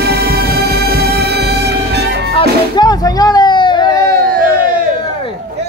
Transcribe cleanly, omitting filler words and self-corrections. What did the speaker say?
¡Atención, señores!